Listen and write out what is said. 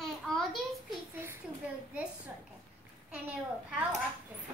And all these pieces to build this circuit, and it will power up the